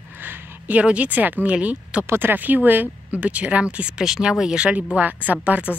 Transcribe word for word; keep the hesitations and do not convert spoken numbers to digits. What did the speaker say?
I rodzice jak mieli, to potrafiły być ramki spleśniałe, jeżeli była za bardzo